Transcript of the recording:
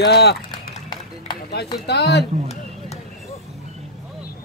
Bye Sultan.